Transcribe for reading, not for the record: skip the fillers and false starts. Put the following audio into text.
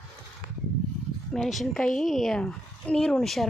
ಮೆಣಸಿನ್ಕಾಯಿ ನೀರು ಉಣ್ಸ್ಯಾರ.